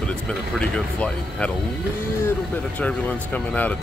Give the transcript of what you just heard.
But it's been a pretty good flight. Had a little bit of turbulence coming out of